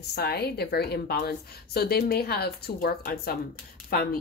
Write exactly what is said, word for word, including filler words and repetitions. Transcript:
Side. They're very imbalanced. So they may have to work on some family.